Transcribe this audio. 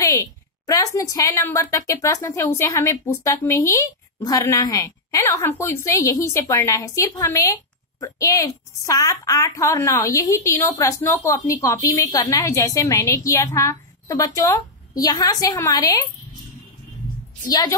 प्रश्न 6 नंबर तक के प्रश्न थे उसे हमें पुस्तक में ही भरना है, है ना, हमको इसे यहीं से पढ़ना है। सिर्फ हमें ये 7, 8 और 9 यही तीनों प्रश्नों को अपनी कॉपी में करना है, जैसे मैंने किया था। तो बच्चों यहाँ से हमारे यह जो